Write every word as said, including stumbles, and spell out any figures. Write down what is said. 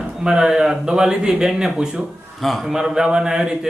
અમારા દવા લીધી, બેનને પૂછ્યું હા. કે મારા બાબાને આવી રીતે.